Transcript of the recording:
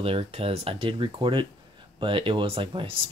Because I did record it, but it was like my